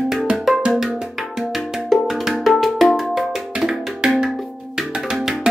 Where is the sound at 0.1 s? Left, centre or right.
Centre.